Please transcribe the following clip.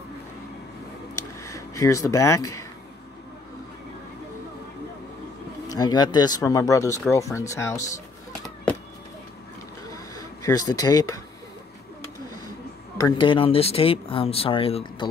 Here's the back. I got this from my brother's girlfriend's house. Here's the tape. Print date on this tape. I'm sorry, the